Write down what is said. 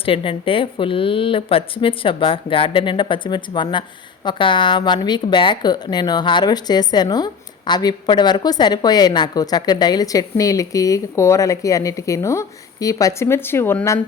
ఏంటంటే ఫుల్ పచ్చిమిర్చి అబ్బా, గార్డెన్ నిండా పచ్చిమిర్చి. మొన్న ఒక 1 వీక్ బ్యాక్ నేను హార్వెస్ట్ చేశాను. అవి ఇప్పటి వరకు సరిపోయాయి నాకు చక్కగా డైలీ చట్నీలకి, కూరలకి అన్నిటికీను. ఈ పచ్చిమిర్చి ఉన్నంత.